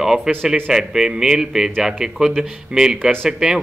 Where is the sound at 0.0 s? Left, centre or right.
Centre.